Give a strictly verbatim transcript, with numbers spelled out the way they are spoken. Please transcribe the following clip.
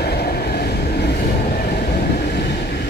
(no speech)